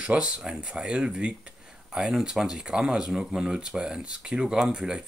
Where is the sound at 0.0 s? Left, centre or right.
Centre.